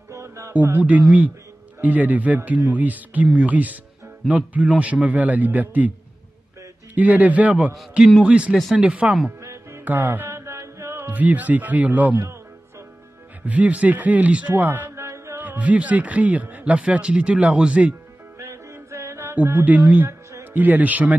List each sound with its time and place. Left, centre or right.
0.1 s music: right
0.5 s a man's voice: right
7.0 s a man's voice: right
9.4 s music: right
9.8 s mantra: right
11.1 s a man's voice: right
13.5 s a man's voice: right
14.5 s music: right
15.4 s a man's voice: right
18.4 s music: right
19.3 s a man's voice: right